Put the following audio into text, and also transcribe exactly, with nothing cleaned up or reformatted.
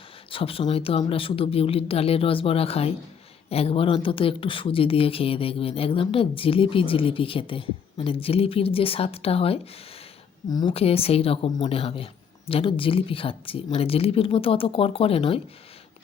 সবসময় তো আমরা শুধু বিউলির ডালের রসবড়া খাই, একবার অন্তত একটু সুজি দিয়ে খেয়ে দেখবেন, একদম না জিলিপি জিলিপি খেতে, মানে জিলিপির যে স্বাদটা হয় মুখে সেই রকম মনে হবে যেন জিলিপি খাচ্ছি। মানে জিলিপির মতো অত কড়কড়ে নয়।